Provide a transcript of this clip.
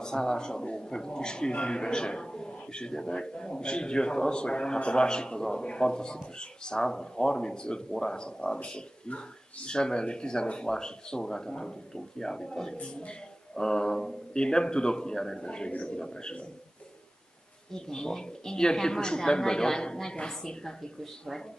Szállásadók, kiskézművesek és egyebek. És így jött az, hogy hát a másik az a fantasztikus szám, hogy 35 borászat állított ki, és emellé 15 másik szolgáltatót tudtunk kiállítani. Én nem tudok ilyen rendezvényre Budapesten. Igen, én ilyen típusú nem nagyon, nagyon, nagyon szimpatikus volt.